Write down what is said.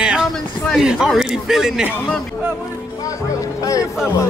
Common slang. I really feel it now.